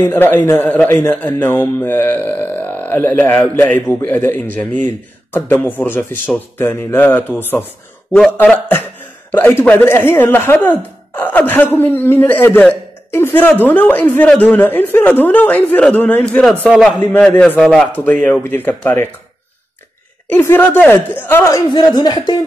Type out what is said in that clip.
رأينا أنهم لعبوا بأداء جميل، قدموا فرجة في الشوط الثاني لا توصف. ورأيت بعض الأحيان لحظات أضحك من الأداء، انفراد هنا وانفراد هنا، انفراد هنا وانفراد هنا، انفراد صلاح، لماذا يا صلاح تضيعه بتلك الطريقة؟ انفرادات، أرى انفراد هنا حتى.